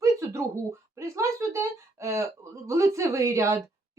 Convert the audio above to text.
Спицю другу. Прийшла сюди в лицевий ряд.